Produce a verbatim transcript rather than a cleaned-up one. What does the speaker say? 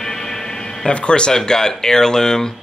Now, of course, I've got heirloom.